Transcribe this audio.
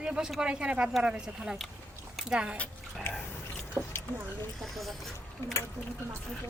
বসে পড়ে, এখানে ভাত বাড়া রয়েছে থালায়, যা।